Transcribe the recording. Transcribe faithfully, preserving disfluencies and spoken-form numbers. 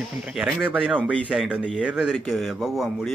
இறங்குறது பார்த்தீங்கன்னா ரொம்ப ஈஸியாக இறங்கிட்டு வந்து ஏறுறது இருக்கு எவ்வளோ முடியும்.